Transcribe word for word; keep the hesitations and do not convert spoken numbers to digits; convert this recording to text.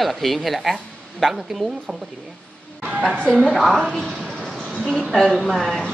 Là thiện hay là ác, bản thân cái muốn nó không có thiện ác. Bạch sư nói rõ cái, cái từ mà.